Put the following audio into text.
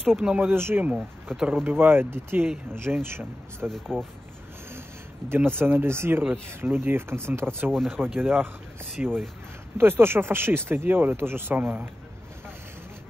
Преступному режиму, который убивает детей, женщин, стариков, где национализирует людей в концентрационных лагерях силой. Ну, то есть то, что фашисты делали, то же самое.